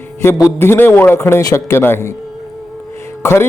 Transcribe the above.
हे बुद्धीने ओळखणे शक्य नाही. खरी.